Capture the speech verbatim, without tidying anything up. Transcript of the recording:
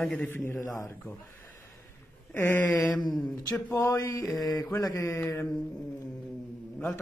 Anche definire largo. Ehm, c'è poi eh, quella che mm, un'altra.